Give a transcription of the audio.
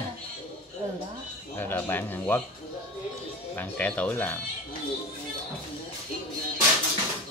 Ừ đó. Đây là bạn Hàn Quốc, bạn trẻ tuổi làm.